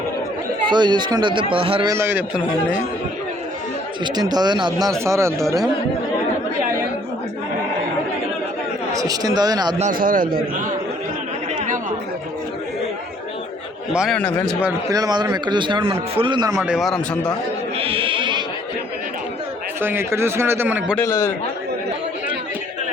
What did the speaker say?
So ఇది చూసుకుంటే అయితే 16,000 దాకా చెప్తున్నానండి. 16,000, 16,000 వెళ్తారు. 16,000, 16,000 వెళ్తారు. బాగానే ఉన్నాయి ఫ్రెండ్స్. బట్ పిల్లలు మాత్రం ఎక్కడ చూసినా కూడా మనకు ఫుల్ ఉందన్నమాట ఈ వారం సంత. సో ఇంకా ఇక్కడ చూసుకున్నట్టయితే మనకి పొట్టేలు.